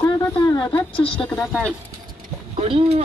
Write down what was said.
行ボタンをタッチしてください。ご利用。